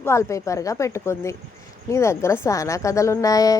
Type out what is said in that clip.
వాల్పేపర్గా పెట్టుకుంది. నీ దగ్గర సానా కథలున్నాయే.